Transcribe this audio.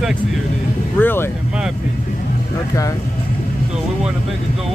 Sexier it is. Really? In my opinion. Okay. So we want to make it go.